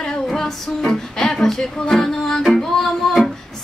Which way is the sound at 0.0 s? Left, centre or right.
Centre.